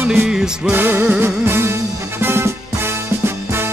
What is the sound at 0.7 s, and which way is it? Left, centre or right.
Music, right.